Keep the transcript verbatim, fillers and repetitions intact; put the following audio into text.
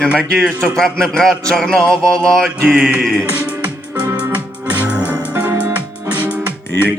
Надію, що трапне брат чорного Володі.